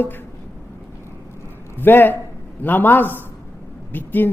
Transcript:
Ve namaz bittiğinde.